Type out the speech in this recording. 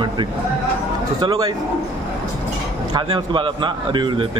तो चलो गाइस खाते हैं, उसके बाद अपना रिव्यू देते हैं।